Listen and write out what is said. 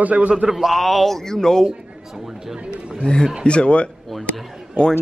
Say what's up to the vlog, you know. It's orange jelly. You said what? Orange jelly. Orange.